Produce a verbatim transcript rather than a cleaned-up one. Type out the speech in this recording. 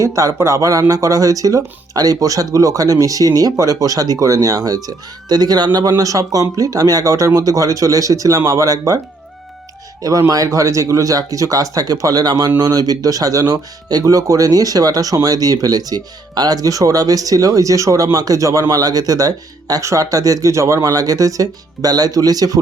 তারপর আবার রান্না করা হয়েছিল, আর এই প্রসাদগুলো ওখানে মিশিয়ে নিয়ে পরে প্রসাদই করে নেওয়া হয়েছে। তো এদিকে রান্নাবান্না সব কমপ্লিট। আমি এগারোটার মধ্যে ঘরে চলে এসেছিলাম আবার একবার। এবার মায়ের ঘরে যেগুলো যা কিছু কাজ থাকে, ফলের আমান্য, নৈবেদ্য সাজানো, এগুলো করে নিয়ে সেবাটা সময় দিয়ে ফেলেছি। আর আজকে সৌরভ এসেছিলো, ওই যে সৌরভ মাকে জবার মালা গেঁথে দেয়, একশো আটটা দিয়ে আজকে জবার মালা গেঁথেছে, বেলায় তুলেছে ফুল।